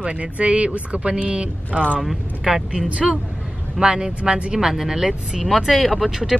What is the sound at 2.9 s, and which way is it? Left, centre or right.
Speech, right.